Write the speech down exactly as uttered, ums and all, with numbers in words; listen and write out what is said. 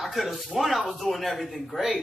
I could have sworn I was doing everything great.